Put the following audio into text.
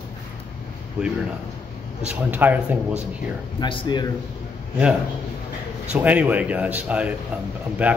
Believe it or not. This whole entire thing wasn't here. Nice theater. Yeah. So anyway, guys, I'm back.